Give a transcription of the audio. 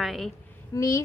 Niece.